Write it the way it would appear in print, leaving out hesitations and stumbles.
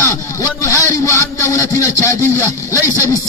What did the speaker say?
ونحارب عن دولتنا التشادية ليس.